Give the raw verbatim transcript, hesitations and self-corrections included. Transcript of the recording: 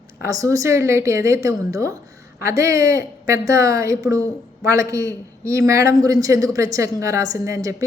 ఆ suicide light ఏదైతే ఉందో అదే పెద్ద ఇప్పుడు వాళ్ళకి ఈ మేడం గురించి ఎందుకు ప్రత్యేకంగా రాసింది అని చెప్పి.